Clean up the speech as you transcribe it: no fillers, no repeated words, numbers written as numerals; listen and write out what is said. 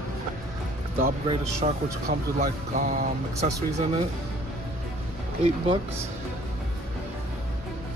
The upgraded shark, which comes with like accessories in it. $8.